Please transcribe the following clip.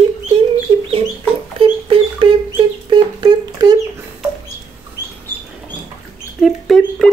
Pip, pip, pip, pip, pip, pip, pip, pip, pip, pip, pip. Pip, pip, pip.